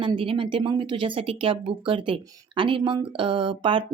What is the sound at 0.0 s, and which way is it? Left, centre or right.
Speech, right.